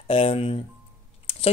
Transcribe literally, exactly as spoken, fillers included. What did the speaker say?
Um, so.